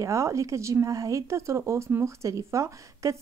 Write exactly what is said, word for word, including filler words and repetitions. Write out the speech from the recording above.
اللي كتجي معها عده رؤوس مختلفة.